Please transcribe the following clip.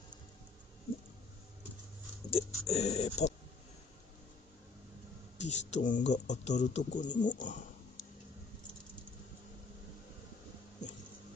で、パッピストンが当たるとこにも。